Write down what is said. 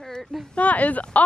That is